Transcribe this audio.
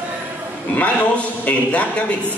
Manos en la cabeza.